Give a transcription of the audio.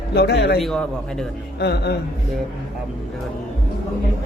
เราได้อะไร พี่ก็บอกให้เดิน เออเออ เดินทำเดิน